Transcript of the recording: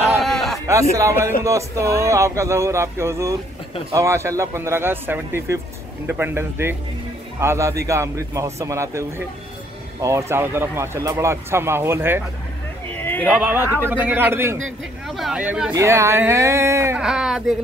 अस्सलाम वालेकुम दोस्तों, आपका ज़हूर आपके हुजूर। और माशाअल्लाह 15 अगस्त 75th independence day, आज़ादी का अमृत महोत्सव मनाते हुए, और चारों तरफ माशाअल्लाह बड़ा अच्छा माहौल है। दिखाओ बाबा कितने पतंगे काट दी। ये आए हैं। देख।